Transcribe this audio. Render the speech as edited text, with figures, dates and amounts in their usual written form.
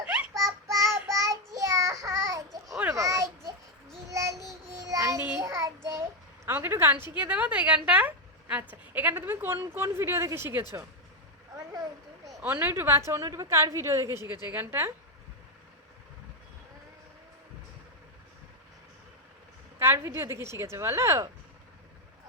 পাপা বাজিয়া হাজ। ওরে বাবা। হাজ গিলালি গিলালি হাজে। আমাকে একটু গান শিখিয়ে দেবো তো এই গানটা? আচ্ছা, এই গানটা তুমি কোন কোন ভিডিও দেখে শিখেছো? অন্য ইউটিউবে। অন্য ইউটিউব। আচ্ছা, অন্য ইউটিউবে কার ভিডিও দেখে শিখেছো এই গানটা? কার ভিডিও দেখে শিখেছো বলো?